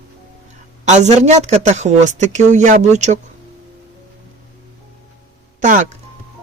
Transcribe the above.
А зернятка та хвостики у яблучок? Так.